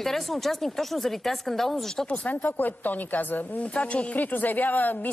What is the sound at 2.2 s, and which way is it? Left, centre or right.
Speech, left.